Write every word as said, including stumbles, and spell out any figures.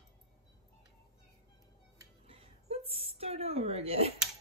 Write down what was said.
Let's start over again.